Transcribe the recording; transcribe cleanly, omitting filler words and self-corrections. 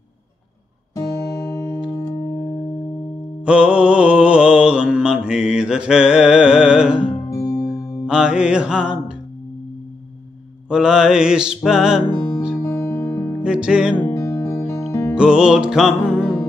Oh, all the money that e'er I had, well, I spent it in good company.